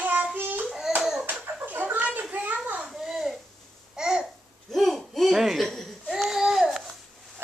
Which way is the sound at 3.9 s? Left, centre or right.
Centre.